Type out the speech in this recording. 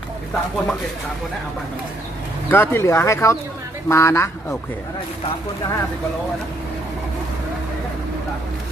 13 คน13 คนนะเอาไป ก็ที่เหลือให้เขา มานะ โอเค ได้13 คนก็50 กว่าโลนะ